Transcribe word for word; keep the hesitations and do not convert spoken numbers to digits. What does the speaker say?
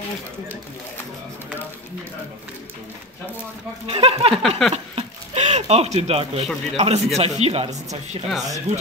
Auch den Dark Red. Schon wieder. Aber das sind zwei Vierer, das sind zwei Vierer, das ist gut.